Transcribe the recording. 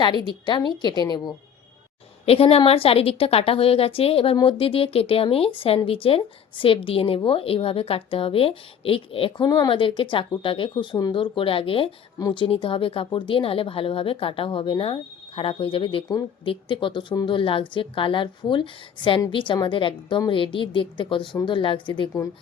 চারিদিকটা আমি কেটে নেব। এখানে আমার চারিদিকটা কাটা হয়ে গেছে। এবার মধ্যে দিয়ে কেটে আমি স্যান্ডউইচের শেপ দিয়ে নেব। এইভাবে কাটতে হবে। এই এখনও আমাদেরকে চাকুটাকে খুব সুন্দর করে আগে মুছে নিতে হবে কাপড় দিয়ে, নাহলে ভালোভাবে কাটা হবে না, খারাপ হয়ে যাবে। দেখুন দেখতে কত সুন্দর লাগছে, কালারফুল স্যান্ডউইচ আমাদের একদম রেডি। দেখতে কত সুন্দর লাগছে দেখুন।